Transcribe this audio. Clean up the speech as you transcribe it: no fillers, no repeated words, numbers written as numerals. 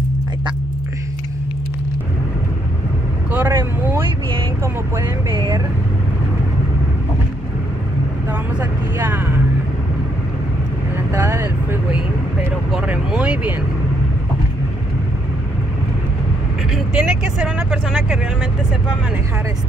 Ahí está. Corre muy bien, como pueden ver. Estábamos aquí en la entrada del freeway, pero corre muy bien. Tiene que ser una persona que realmente sepa manejar esto.